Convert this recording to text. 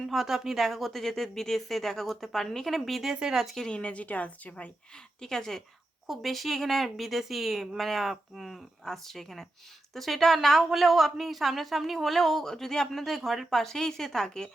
হয়তো আপনি দেখা করতে যেতে বিদেশে দেখা করতে পারেননি, এখানে বিদেশের আজকের এনার্জিটা আসছে ভাই, ঠিক আছে? খুব বেশি এখানে বিদেশি মানে আসছে এখানে। তো সেটা না হলেও আপনি সামনাসামনি হলেও যদি আপনাদের ঘরের পাশেই সে থাকে।